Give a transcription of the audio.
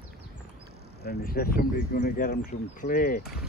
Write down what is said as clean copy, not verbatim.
And he said somebody's going to get him some clay.